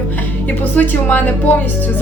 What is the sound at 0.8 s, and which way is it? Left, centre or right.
Speech, left.